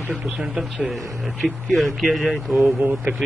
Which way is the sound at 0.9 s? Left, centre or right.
Centre.